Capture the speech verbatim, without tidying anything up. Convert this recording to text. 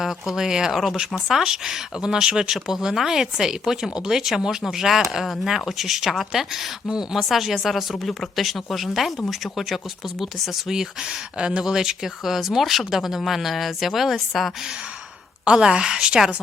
Коли робиш масаж, вона швидше поглинається, і потім обличчя можна вже не очищати. Ну, масаж я зараз роблю практично кожен день, тому що хочу якось позбутися своїх невеличких зморшок, де вони в мене з'явилися. Але ще раз.